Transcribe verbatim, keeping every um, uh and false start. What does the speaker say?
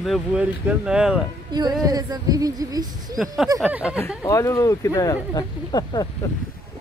Nevoeiro em Canela. E hoje eu resolvi vir de vestido. Olha o look dela.